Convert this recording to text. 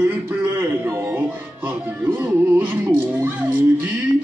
El pleno. Adiós, muñequito.